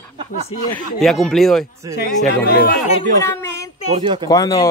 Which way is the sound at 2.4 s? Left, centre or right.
Left.